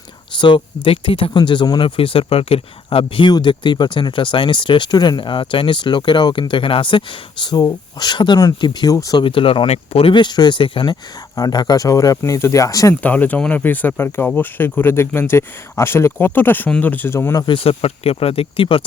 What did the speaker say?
So দেখতেই থাকুন যে যমুনা ফিউচার পার্কের ভিউ দেখতেই পাচ্ছেন। এটা চাইনিজ রেস্টুরেন্ট, চাইনিজ লোকেরাও কিন্তু এখানে আছে। সো অসাধারণ একটি ভিউ, ছবি তোলার অনেক পরিবেশ রয়েছে এখানে। ঢাকা শহরে আপনি যদি আসেন তাহলে যমুনা ফিউচার পার্কে অবশ্যই ঘুরে দেখবেন যে আসলে কতটা সুন্দর যে যমুনা ফিউচার পার্কটি আপনারা দেখতেই পাচ্ছেন।